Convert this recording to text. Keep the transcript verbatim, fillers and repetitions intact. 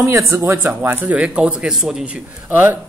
咪的指骨会转弯，甚至有些钩子可以缩进去，而。